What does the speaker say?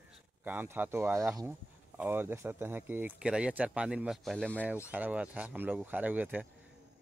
काम था तो आया हूँ। और देख सकते हैं कि किराया 4-5 दिन पहले मैं उखाड़ा हुआ था, हम लोग उखाड़े हुए थे।